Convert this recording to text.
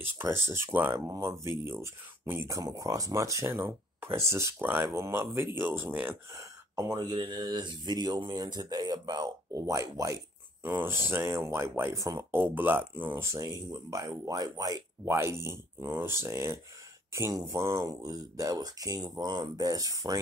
Press subscribe on my videos. When you come across my channel, press subscribe on my videos, man. I want to get into this video, man, today about White White. You know what I'm saying? White White from Oblock, you know what I'm saying? He went by White White Whitey, you know what I'm saying? King Von was King Von best friend.